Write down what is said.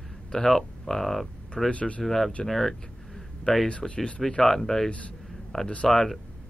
To help producers who have generic base, which used to be cotton base, decide